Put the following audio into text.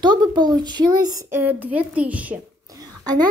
Чтобы получилось 2000. Она